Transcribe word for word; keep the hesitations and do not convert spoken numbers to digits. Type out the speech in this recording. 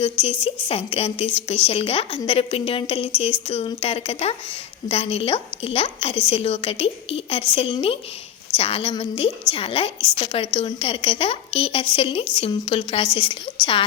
వచ్చేసి సంక్రాంతి స్పెషల్గా అందరూ పిండి వంటల్ని చేస్తూ ఉంటారు కదా, దానిలో ఇలా అరిసెలు ఒకటి. ఈ అరిసెల్ని చాలామంది చాలా ఇష్టపడుతూ ఉంటారు కదా. ఈ అరిసెల్ని సింపుల్ ప్రాసెస్లో చాలా.